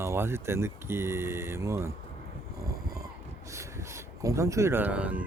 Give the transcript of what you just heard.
왔을 때 느낌은 공산주의라는.